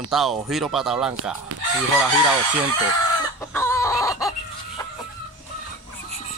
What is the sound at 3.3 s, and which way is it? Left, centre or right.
Chicken, centre.